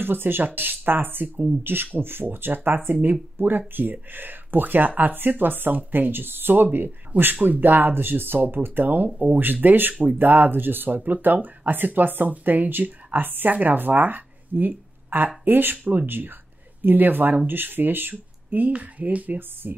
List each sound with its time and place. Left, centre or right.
0.0 s speech: right
7.1 s speech: right